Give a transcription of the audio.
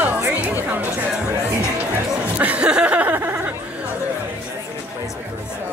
Where are you coming from?